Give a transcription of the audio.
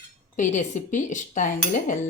അപ്പോൾ ഈ റെസിപ്പി ഇഷ്ടമായെങ്കിൽ.